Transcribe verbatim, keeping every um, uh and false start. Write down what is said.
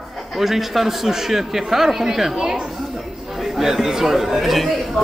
Hoje a gente tá no sushi aqui. É caro? Como que é? Yes, that's order.